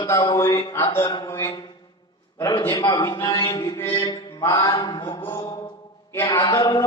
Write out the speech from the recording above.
હોય, આદર હોય, બરાબર? જેમાં વિનય, વિવેક, માન, મોભો કે આદરનો.